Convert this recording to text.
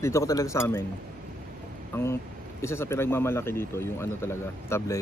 Dito ko talaga sa amin, ang isa sa pinagmamalaki dito, yung ano talaga, tablea.